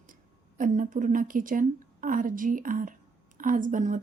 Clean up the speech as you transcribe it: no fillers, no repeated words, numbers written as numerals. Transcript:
Annapurna kitchen RGR. आज बनवत.